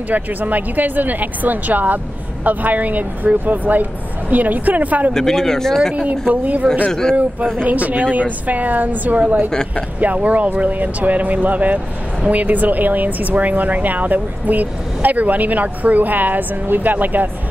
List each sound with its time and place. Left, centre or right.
0.1 s speech: right
5.1 s speech: centre
6.2 s speech: right
6.9 s speech: centre
7.6 s speech: right
9.5 s speech: centre
9.9 s speech: right